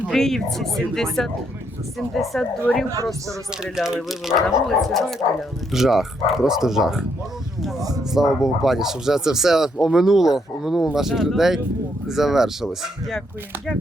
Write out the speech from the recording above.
Андріївці 70 дворів просто розстріляли, вивели на вулицю, розстріляли. Жах, просто жах. Слава Богу, пані, що вже це все оминуло наших людей і завершилось. Дякую. Дякую.